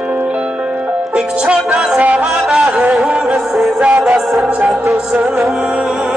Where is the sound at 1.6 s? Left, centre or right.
Centre.